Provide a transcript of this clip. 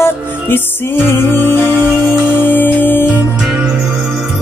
You seem.